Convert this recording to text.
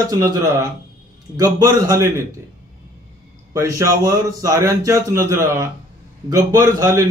नजरा गब्बर झाले नेते, पैशावर साऱ्यांच्याच नजरा गब्बर झाले.